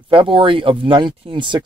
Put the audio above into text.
February of 1960.